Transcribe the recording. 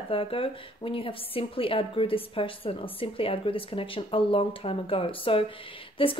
Virgo, when you have simply outgrew this person or simply outgrew this connection a long time ago. So there's